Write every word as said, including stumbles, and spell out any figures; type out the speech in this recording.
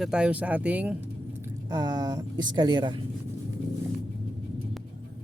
Tayo sa ating uh, eskalera.